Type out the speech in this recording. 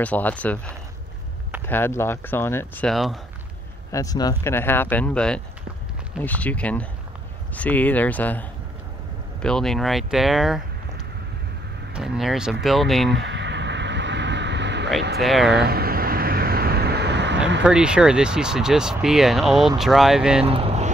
There's lots of padlocks on it, so that's not gonna happen, but at least you can see there's a building right there, and there's a building right there. I'm pretty sure this used to just be an old drive-in.